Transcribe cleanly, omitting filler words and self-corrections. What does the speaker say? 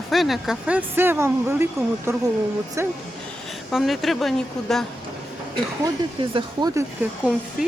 Кафе, не кафе, все вам в великому торговому центрі. Вам не треба нікуди виходити, заходити, комфі.